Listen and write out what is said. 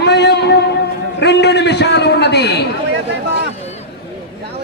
సమయం 2 నిమిషాలు ఉన్నది.